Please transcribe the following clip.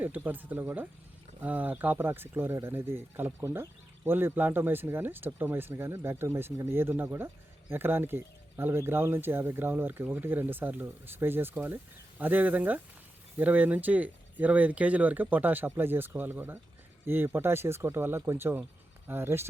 ఎట్టి పరిస్థితుల్లో కూడా కాపర్ ఆక్సిక్లోరైడ్ అనేది కలపకుండా ఓన్లీ ప్లాంటోమైసిన్ కానీ, స్టెప్టోమైసిన్ కానీ, బ్యాక్టీరియోమైసిన్ కానీ ఏది ఉన్నా కూడా ఎకరానికి 40 గ్రాముల నుంచి 50 గ్రాముల వరకు 1కి 2 సార్లు స్ప్రే చేసుకోవాలి. అదేవిధంగా 20 నుంచి 25 కేజీల వరకు పొటాష్ అప్లై చేసుకోవాలి కూడా. ఈ పొటాష్ చేసుకోవటం వల్ల కొంచెం రెస్ట్.